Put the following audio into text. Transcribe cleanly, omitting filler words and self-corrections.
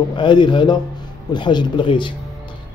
عادل هلا والحاج البلغيتي.